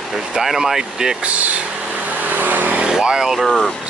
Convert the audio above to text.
There's Dynamite Dick's Wild Herbs.